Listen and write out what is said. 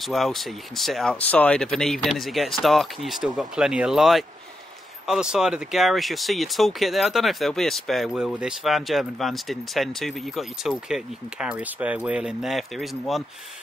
As well, so you can sit outside of an evening as it gets dark and you've still got plenty of light. Other side of the garage, you'll see your toolkit there. I don't know if there'll be a spare wheel with this van. German vans didn't tend to, but you've got your toolkit and you can carry a spare wheel in there if there isn't one.